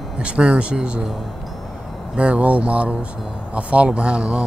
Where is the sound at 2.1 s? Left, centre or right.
Right.